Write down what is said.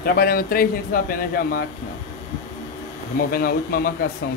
Trabalhando 3 dentes apenas da máquina, removendo a última marcação.